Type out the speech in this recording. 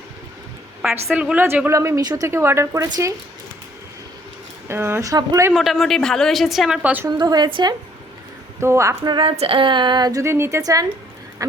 পার্সেলগুলো যেগুলো আমি মিশো থেকে অর্ডার করেছি, সবগুলোই মোটামুটি ভালো এসেছে, আমার পছন্দ হয়েছে। তো আপনারা যদি নিতে চান, আমি